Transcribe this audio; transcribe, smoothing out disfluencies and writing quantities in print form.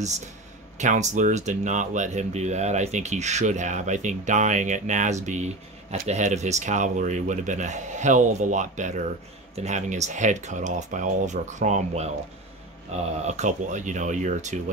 Counselors did not let him do that. I think he should have. I think dying at Naseby at the head of his cavalry would have been a hell of a lot better than having his head cut off by Oliver Cromwell a couple, you know, a year or two